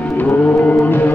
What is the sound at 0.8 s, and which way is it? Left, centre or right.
Music, left.